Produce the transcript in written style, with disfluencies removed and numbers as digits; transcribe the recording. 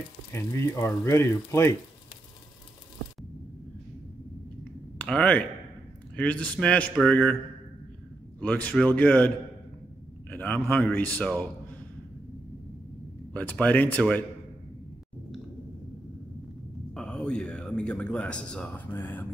And we are ready to plate. All right, here's the Smashburger. Looks real good, and I'm hungry, so let's bite into it. Oh yeah, let me get my glasses off, man.